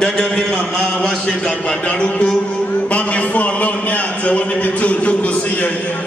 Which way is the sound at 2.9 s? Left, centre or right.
Left.